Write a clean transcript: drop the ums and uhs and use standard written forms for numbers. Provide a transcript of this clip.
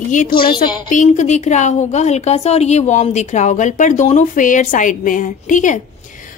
ये थोड़ा सा पिंक दिख रहा होगा हल्का सा, और ये वार्म दिख रहा होगा, पर दोनों फेयर साइड में है, ठीक है।